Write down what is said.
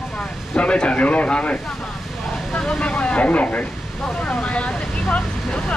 啥物食牛肉汤的？红龙的。